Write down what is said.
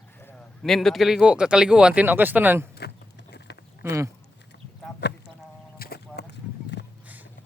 Nindot kaligo kaliguan tin-aw kas tanan.